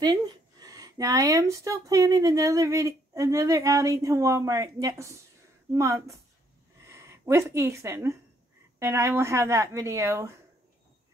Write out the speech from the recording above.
Now I am still planning another outing to Walmart next month with Ethan, and I will have that video.